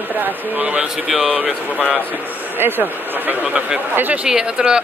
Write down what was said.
Vamos a comer en un sitio que se puede pagar así. Eso. Con tarjeta. Eso sí, otro.